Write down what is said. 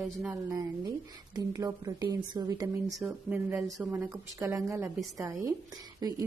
ప్రయోజనాలు ఉన్నాయండి. దీంట్లో proteins, vitamins, minerals మనకు పుష్కలంగా లభిస్తాయి.